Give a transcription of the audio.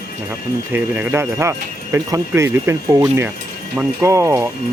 นะครับให้มันเทไปไหนก็ได้ แต่ถ้าเป็นคอนกรีตหรือเป็นปูนเนี่ยมันก็